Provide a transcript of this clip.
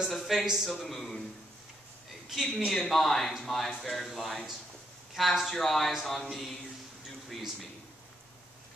As the face of the moon. Keep me in mind, my fair delight. Cast your eyes on me, do please me.